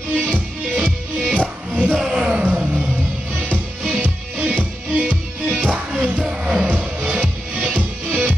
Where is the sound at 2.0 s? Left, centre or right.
Right.